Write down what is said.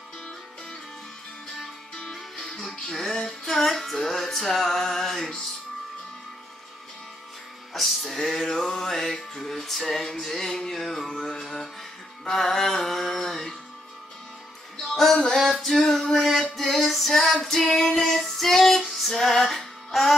Look at the times I stayed awake pretending you were mine. I left you with this emptiness inside.